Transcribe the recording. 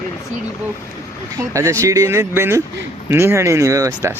સીડી બહુ. આજે સીડી નથી બની, નિહાણીની વ્યવસ્થા.